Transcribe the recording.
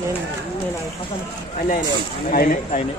అయినాయి.